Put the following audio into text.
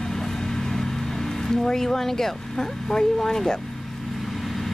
Where you want to go? Huh? Where you want to go?